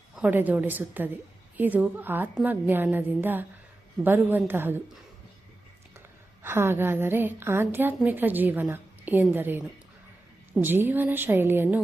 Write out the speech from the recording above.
ಹೊಡೆದೋಡಿಸುತ್ತದೆ. ಇದು ಆತ್ಮಜ್ಞಾನದಿಂದ ಬರುವಂತಹದು. ಹಾಗಾದರೆ ಆಧ್ಯಾತ್ಮಿಕ ಜೀವನ ಎಂದರೇನು? ಜೀವನ ಶೈಲಿಯನ್ನು.